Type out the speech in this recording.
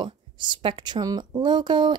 Spectrum logo.